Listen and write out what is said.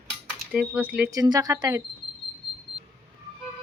ते बसले चिंचा खात आहेत.